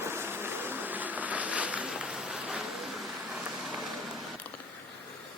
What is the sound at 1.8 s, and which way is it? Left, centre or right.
Rain, centre.